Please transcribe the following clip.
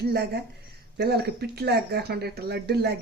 లాగా పిల్లలకి పిట్లాగా కాకుండా ఇట్లా లడ్డుల్లాగా.